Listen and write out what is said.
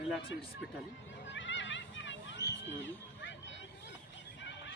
Relax విడిచిపెట్టాలి slowly.